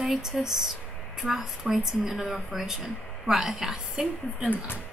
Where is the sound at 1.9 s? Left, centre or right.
Centre.